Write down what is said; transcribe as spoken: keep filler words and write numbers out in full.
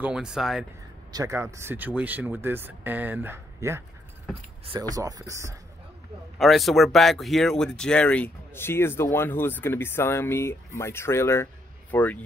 Go inside, check out the situation with this, and yeah, sales office. All right, so we're back here with Jerry. She is the one who is gonna be selling me my trailer for.